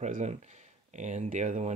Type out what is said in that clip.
present, and the other one